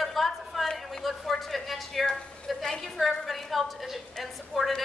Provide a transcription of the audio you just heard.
Had lots of fun, and we look forward to it next year. But thank you for everybody who helped and supported it.